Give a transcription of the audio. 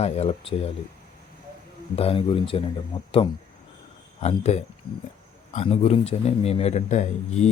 Help చేయాలి, దాని గురించేనండి మొత్తం అంతే. అను గురించని మేము ఏంటంటే ఈ.